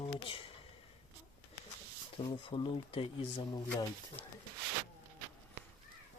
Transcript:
Телефонуйте і замовляйте.